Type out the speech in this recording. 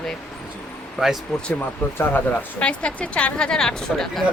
Price পড়ছে মাত্র 4800। Price থাকছে 4800 টাকা।